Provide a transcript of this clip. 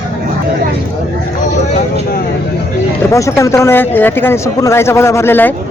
तर पाहू शकता मित्रांनो, या ठिकाणी संपूर्ण गायचा बाजार भरलेला आहे.